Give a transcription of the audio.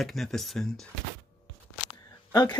Magnificent. Okay.